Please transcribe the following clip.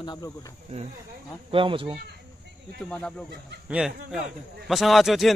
Koi ham chu? YouTube ma na upload. Nge. Masanga chu chin.